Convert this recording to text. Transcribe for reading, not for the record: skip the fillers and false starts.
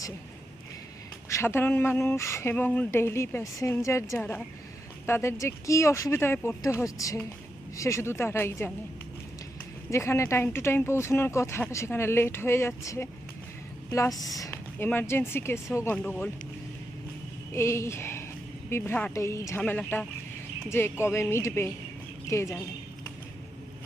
সাধারণ মানুষ এবং ডেইলি প্যাসেঞ্জার যারা, তাদের যে কী অসুবিধায় পড়তে হচ্ছে সে শুধু তারাই জানে। যেখানে time to time পৌঁছানোর কথা সেখানে লেট হয়ে যাচ্ছে, প্লাস এমার্জেন্সি কেসেও গণ্ডগোল। এই বিভ্রাট, এই ঝামেলাটা যে কবে মিটবে কে জানে।